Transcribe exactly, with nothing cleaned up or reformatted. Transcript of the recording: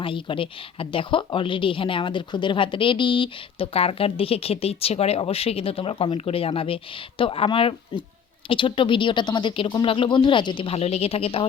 মাই করে। আর দেখো, অলরেডি এখানে আমাদের খুদের ভাত রেডি। তো কার কার দেখে খেতে ইচ্ছে করে, অবশ্যই কিন্তু তোমরা কমেন্ট করে জানাবে। তো আমার এই ছোট্ট ভিডিওটা তোমাদের কীরকম লাগলো বন্ধুরা? যদি ভালো লেগে থাকে তাহলে।